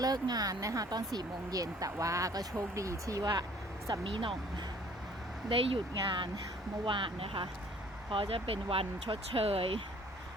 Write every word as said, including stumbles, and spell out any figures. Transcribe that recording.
เลิกงานนะคะ ตอนสี่โมงเย็นแต่ว่าก็โชคดีที่ว่าสามีหน่อง ได้หยุดงานเมื่อวานนะคะ เพราะจะเป็นวันชดเชย